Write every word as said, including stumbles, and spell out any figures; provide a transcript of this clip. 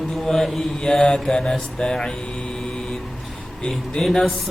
Wa iyyaka nasta'in. Ihdinas.